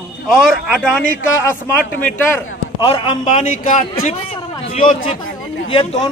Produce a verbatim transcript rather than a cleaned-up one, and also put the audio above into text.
और अडानी का smart meter और अंबानी का चिप्स, जियो चिप्स, ये दोनों।